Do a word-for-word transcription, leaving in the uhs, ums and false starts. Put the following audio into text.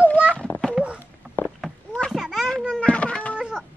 我我我小的那他们说。